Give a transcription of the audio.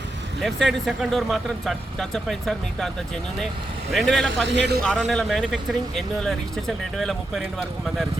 Left side second door మాత్రం touch up అయింది sir, మిగతా అంతా జెన్యునే. 2017 ఆరో నెల మ్యానుఫ్యాక్చరింగ్, 8 నెలల రిజిస్ట్రేషన్, 2032 వరకు మన దగ్గర.